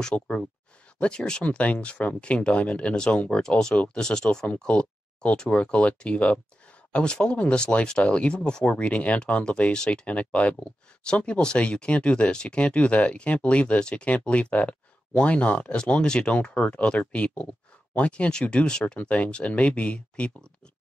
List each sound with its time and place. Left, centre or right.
0.0 s speech: centre